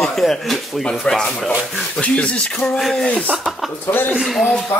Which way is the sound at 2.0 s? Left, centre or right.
Left.